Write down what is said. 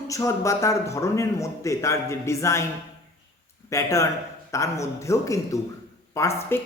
প্রচ্ছদ বা তার ধরনের মধ্যে, তার যে ডিজাইন প্যাটার্ন, তার মধ্যেও কিন্তু।